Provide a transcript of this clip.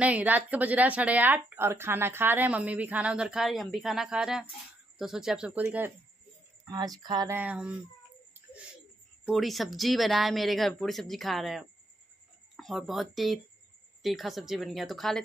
नहीं, रात के बज रहा है 8:30 और खाना खा रहे हैं। मम्मी भी खाना उधर खा रही है, हम भी खाना खा रहे हैं। तो सोचे आप सबको दिखाए, आज खा रहे हैं हम पूरी सब्जी बनाए, मेरे घर पूरी सब्जी खा रहे हैं और बहुत ही तीखा सब्जी बन गया, तो खा लेते।